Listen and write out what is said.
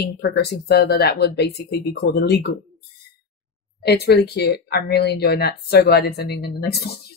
Progressing further, that would basically be called illegal. It's really cute. I'm really enjoying that. So glad it's ending in the next volume.